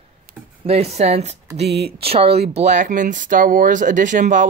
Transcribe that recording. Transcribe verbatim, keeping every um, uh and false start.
They sent the Charlie Blackmon Star Wars edition bobblehead.